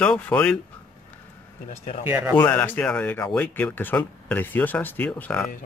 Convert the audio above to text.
Foil. Y las tierras. Una de las tierras de Kawaii, que son preciosas, tío. O sea, Sí, son.